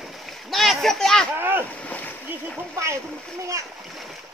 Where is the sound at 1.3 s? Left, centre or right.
Right.